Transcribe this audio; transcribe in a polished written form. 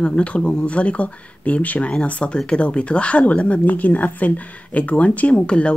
بندخل بمنزلقة بيمشي معانا السطر كده وبيترحل، ولما بنيجي نقفل الجوانتي ممكن لو.